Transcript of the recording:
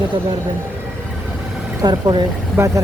যেতে পারবেন। তারপরে বাজার।